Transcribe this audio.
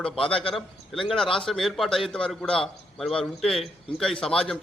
బాధాకరం. తెలంగాణ రాష్ట్రం ఏర్పాటు అయ్యేంత వరకు కూడా మరి వారు ఉంటే ఇంకా ఈ సమాజం.